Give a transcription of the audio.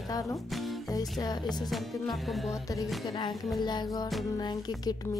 बता दूँ, इस SMP में आपको बहुत तरीके के रैंक मिल जाएगा और उन रैंक की किट।